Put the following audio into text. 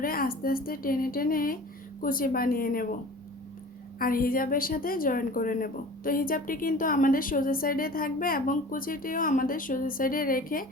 আস্তে আস্তে টেনে টেনে কুচি বানিয়ে নেব আর হিজাবের সাথে জয়েন করে নেব। তো হিজাবটি কিন্তু আমাদের সোজা সাইডে থাকবে এবং কুচিটিও আমাদের সোজা সাইডে রেখে।